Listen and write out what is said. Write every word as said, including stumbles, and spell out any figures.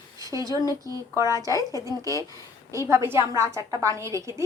সেই জন্য কী করা যায়, সেদিনকে এইভাবে যে আমরা আচারটা বানিয়ে রেখে দিই।